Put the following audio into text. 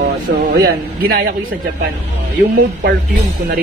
So, ayan, ginaya ko yung sa Japan. Yung mode perfume kung.